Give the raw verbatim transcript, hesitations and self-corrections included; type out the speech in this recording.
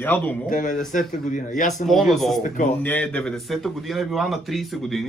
Дядо му. деветдесета година. И аз съм бил с такова. Не, деветдесета година е била на трийсет години.